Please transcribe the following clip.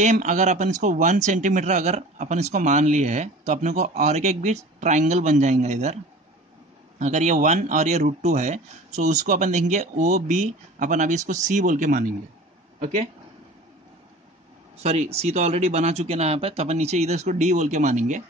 Same अगर अपन इसको 1 centimetre अगर अपन इसको मान लिए है तो अपने को और एक भी ट्राइंगल बन जाएगा इधर। अगर ये 1 और ये √2 है सो उसको अपन देखेंगे OB, अपन अभी इसको C बोल के मानेंगे। ओके, सॉरी C तो ऑलरेडी बना चुके ना यहाँ पे, तो अपन नीचे इधर इसको D बोल के मानेंगे।